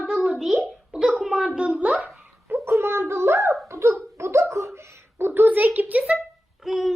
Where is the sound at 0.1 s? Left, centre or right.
Centre.